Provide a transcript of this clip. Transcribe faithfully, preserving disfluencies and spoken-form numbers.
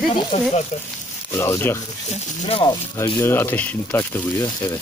Değil mi? Bunu alacak. Üzerine ateş şimdi taş da koyuyor. Evet.